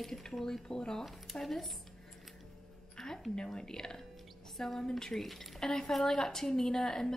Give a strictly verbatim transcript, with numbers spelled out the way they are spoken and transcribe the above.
I could totally pull it off by this. I have no idea. So I'm intrigued. And I finally got to Nina and